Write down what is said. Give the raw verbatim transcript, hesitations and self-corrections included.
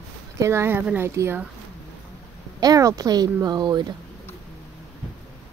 Okay, now I have an idea. Aeroplane mode.